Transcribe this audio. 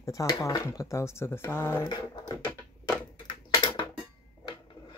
The top off and put those to the side.